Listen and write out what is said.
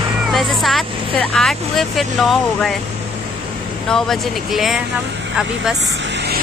वैसे 7, फिर 8 हुए, फिर 9 हो गए। 9 बजे निकले हैं हम अभी बस।